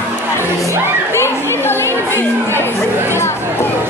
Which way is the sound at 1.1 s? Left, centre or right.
Left.